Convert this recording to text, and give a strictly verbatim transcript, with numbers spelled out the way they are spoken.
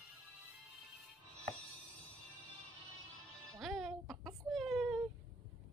Yan, tapos na.